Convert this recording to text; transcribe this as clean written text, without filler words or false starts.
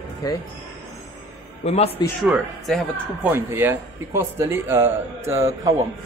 Okay. We must be sure they have a 2 point, yeah, because the column.